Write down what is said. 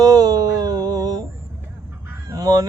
মনে।